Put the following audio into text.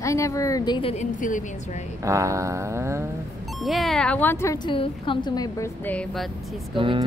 I never dated in Philippines, right? 아. Yeah, I want her to come to my birthday, but she's going to